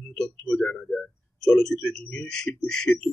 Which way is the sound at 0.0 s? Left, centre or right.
Centre.